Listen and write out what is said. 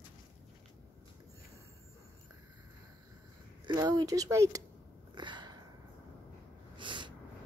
Now we just wait.